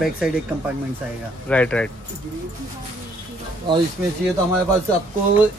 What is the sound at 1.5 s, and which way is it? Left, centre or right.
Speech, centre.